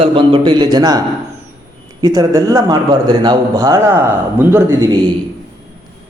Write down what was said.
ಬಂದ್ಬಿಟ್ಟು ಇಲ್ಲಿ ಜನ ಈ ಥರದ್ದೆಲ್ಲ ಮಾಡಬಾರ್ದು ರೀ. ನಾವು ಬಹಳ ಮುಂದುವರೆದಿದ್ದೀವಿ.